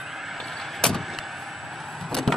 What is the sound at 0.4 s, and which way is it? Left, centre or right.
Vehicle, centre.